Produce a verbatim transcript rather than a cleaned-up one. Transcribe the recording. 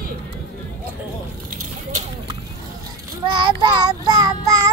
Ba ba ba ba.